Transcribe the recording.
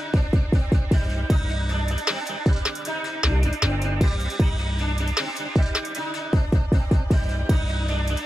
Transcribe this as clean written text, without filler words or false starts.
(no speech)